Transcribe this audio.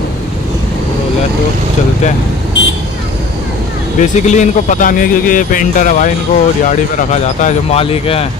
तो चलते हैं। बेसिकली इनको पता नहीं है क्योंकि ये पेंटर है भाई, इनको दिहाड़ी पे रखा जाता है। जो मालिक है।